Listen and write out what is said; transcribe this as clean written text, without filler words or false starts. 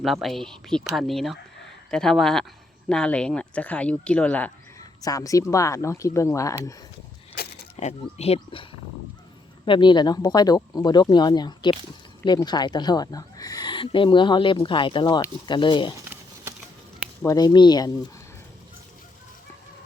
หรับไอ้พริกพันธุ์นี้เนาะแต่ถ้าว่าหน้าแล้งน่ะจะขายอยู่กิโลละ30 บาทเนาะคิดเบิ่งว่าอัน เฮ็ด แบบนี้แหละเนาะบ่ค่อยดกบ่ดกย้อนหยังเก็บเล่มขายตลอดเนาะ ในเมื่อเขาเล่มขายตลอดก็เลย บ่ได้มีอัน